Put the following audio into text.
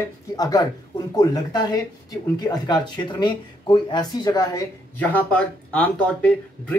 कि अगर उनको लगता है कि उनके अधिकार क्षेत्र में कोई ऐसी जगह है जहां पर आमतौर पे ड्रिंक।